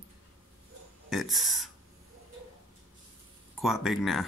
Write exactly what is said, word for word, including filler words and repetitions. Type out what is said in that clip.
It's quite big now.